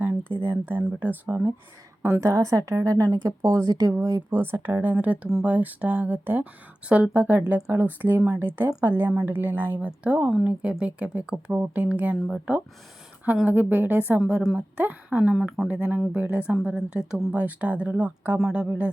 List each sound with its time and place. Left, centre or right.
0.0 s a sound: right
0.4 s a woman's voice: right
4.3 s speech: right
15.3 s speech: centre
15.6 s speech: right
18.3 s speech: centre